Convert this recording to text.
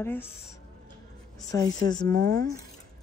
Size small.